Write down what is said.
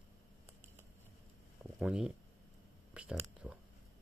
ここにピタッと。